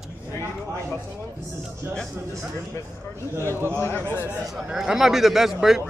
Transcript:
That might be the best